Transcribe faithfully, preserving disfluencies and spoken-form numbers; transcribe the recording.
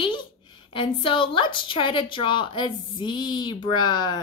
And so let's try to draw a zebra.